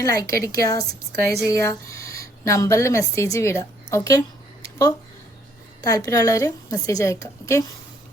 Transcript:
Like അടിക്കുക, subscribe ചെയ്യുക, നമ്പറിൽ മെസ്സേജ് വിടുക. ഓക്കെ, അപ്പോൾ താല്പര്യമുള്ളവർ മെസ്സേജ് അയക്കാം. ഓക്കെ.